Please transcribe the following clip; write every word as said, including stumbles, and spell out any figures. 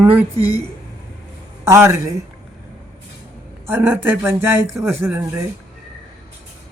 തൊണ്ണൂറ്റി ആറിൽ അന്നത്തെ പഞ്ചായത്ത് പ്രസിഡന്റ്.